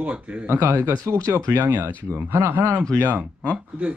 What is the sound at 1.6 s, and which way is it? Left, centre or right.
Speech, right.